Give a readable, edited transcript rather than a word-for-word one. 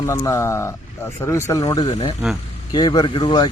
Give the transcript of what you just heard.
ನನ್ನ ಸರ್ವಿಸಲ್ಲಿ ನೋಡಿದ್ದೇನೆ, KBR ಗಿಡಗಳು.